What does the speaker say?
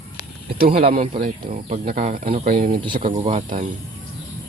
Itong halaman pala ito, pag naka ano kayo nito sa kagubatan,